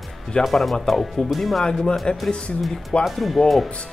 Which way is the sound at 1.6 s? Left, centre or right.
Centre.